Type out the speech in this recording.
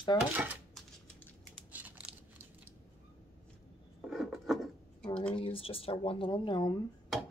Go. We're going to use just our one little gnome.